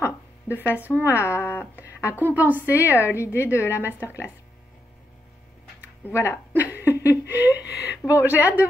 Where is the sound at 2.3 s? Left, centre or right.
Right.